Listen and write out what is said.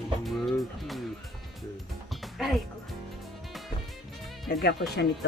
Aray ko. Lagyan ko siya nito.